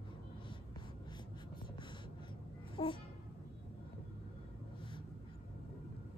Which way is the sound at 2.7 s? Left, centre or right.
Centre.